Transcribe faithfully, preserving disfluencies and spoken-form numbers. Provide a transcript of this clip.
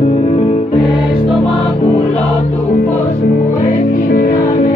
Και στο μαγουλό του φως που έχει μια.